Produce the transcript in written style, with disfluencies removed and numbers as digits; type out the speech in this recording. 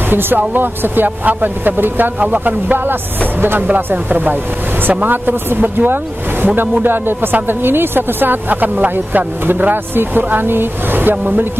Insya Allah setiap apa yang kita berikan, Allah akan balas dengan balasan yang terbaik. Semangat terus untuk berjuang. Mudah-mudahan dari pesantren ini suatu saat akan melahirkan generasi Qurani yang memiliki